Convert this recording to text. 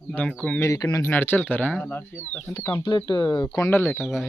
దుమ్కు మీరు ఇక్కడ నుంచి నడిచి వెళ్తారా? అంటే కంప్లీట్ కొండలే కదా.